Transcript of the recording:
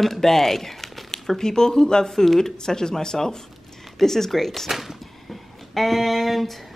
Bag. For people who love food, such as myself, this is great. And